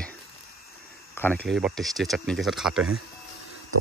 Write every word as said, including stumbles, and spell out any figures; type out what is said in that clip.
खाने के लिए बहुत टेस्टी है, चटनी के साथ खाते हैं। तो।